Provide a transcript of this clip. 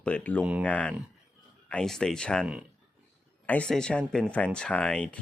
เปิดโรงงาน iStation iStation เป็นแฟรนไชส์